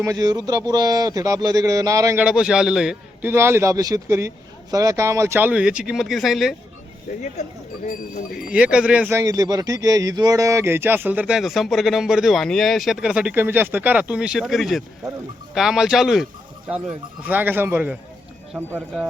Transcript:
म्हणजे रुद्रापूर थेट आपलं तिकडे नारायणगडापाशी आलेलं आहे, तिथून आले आपले शेतकरी. सगळ्या कामाला चालू आहे. याची किंमत किती सांगितली? एकच रेंज सांगितली. बरं, ठीक आहे. ही जोड घ्यायची असेल तर त्यांचा संपर्क नंबर देऊ आणि या शेतकऱ्यासाठी कमी जास्त करा. तुम्ही शेतकरीचे आहेत. करू ना. कामाला चालू आहे. चालू आहे. सांगा संपर्क. संपर्क.